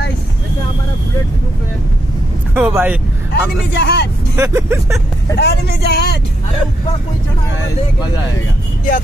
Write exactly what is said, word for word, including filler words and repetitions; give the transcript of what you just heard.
वैसे हमारा bullet proof है। ओ भाई Enemies ahead! Enemies ahead! अरे ऊपर कोई चढ़ा हुआ देख। मजा आएगा।